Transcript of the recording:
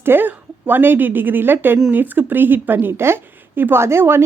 180 டிகிரியில் 10 மினிட்ஸ்க்கு pre heat பண்ணிட்டேன். இப்போ அதே 1